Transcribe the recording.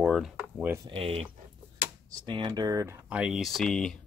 Board with a standard IEC